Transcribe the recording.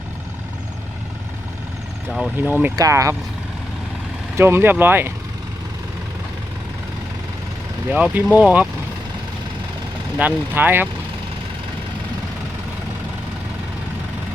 เจ้าฮิโนเมกาครับ จมเรียบร้อย เดี๋ยวพี่โม่ครับ ดันท้ายครับ